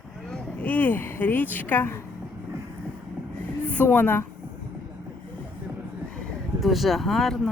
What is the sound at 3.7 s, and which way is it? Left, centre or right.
Speech, left.